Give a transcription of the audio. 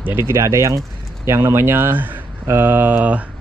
Jadi tidak ada yang namanya.